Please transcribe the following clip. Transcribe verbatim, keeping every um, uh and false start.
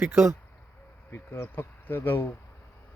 पिकं? पिकं फक्त गहू.